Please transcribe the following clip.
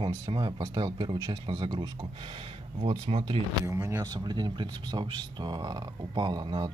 Снимаю, поставил первую часть на загрузку. Вот, смотрите, у меня соблюдение принципа сообщества упало на